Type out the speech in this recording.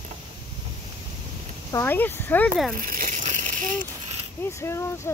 So I just heard them. These heard ones.